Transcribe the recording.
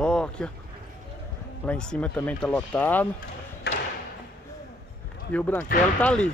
Aqui, ó. Lá em cima também tá lotado. E o Branquelo tá ali.